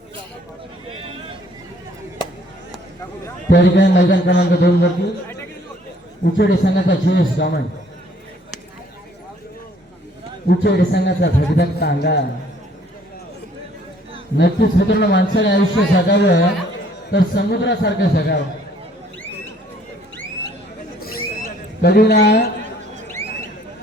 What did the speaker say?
त्या ठिकाणी मैदान क्रमांक 2 वरती उचेडे संघाचा जयेश गामण, उचेडे संघाचा धगधगता अंगारा. नक्कीच मित्रांनो, माणसाने आयुष्य जगावं तर समुद्रासारखं जगावं. कधी ना.